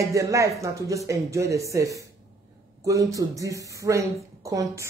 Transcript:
Their life na to just enjoy themselves, going to different countries.